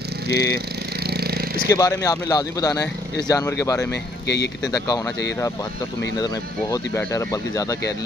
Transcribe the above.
ये इसके बारे में आपने लाजमी बताना है, इस जानवर के बारे में, कि ये कितने तक का होना चाहिए था। 72 तो मेरी नज़र में बहुत ही बेटर है, बल्कि ज़्यादा कह।